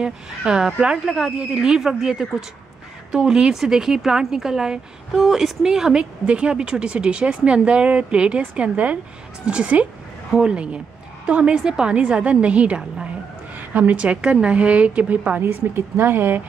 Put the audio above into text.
Plant लगा दिए थे, लीव रख दिए थे कुछ, तो लीव से देखिए प्लांट निकल आए। तो इसमें हमें देखिए अभी छोटी सी डिश है, इसमें अंदर प्लेट है, इसके अंदर नीचे से होल नहीं है, तो हमें इसमें पानी ज़्यादा नहीं डालना है। हमने चेक करना है कि भाई पानी इसमें कितना है।